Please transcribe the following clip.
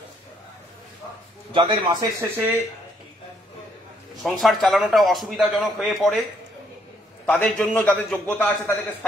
যাদের মাসের শেষে সংসার চালানোটা অসুবিধাজনক হয়ে পড়ে, তাদের জন্য যাদের যোগ্যতা আছে তাদেরকে।